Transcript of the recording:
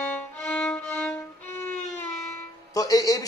তো এই।